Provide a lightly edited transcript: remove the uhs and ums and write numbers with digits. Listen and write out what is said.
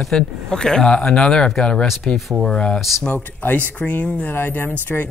Method. Okay. Another, I've got a recipe for smoked ice cream that I demonstrate.